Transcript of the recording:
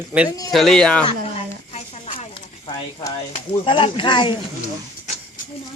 เม็ดเชอรี่เอา ใคร สลัดไข่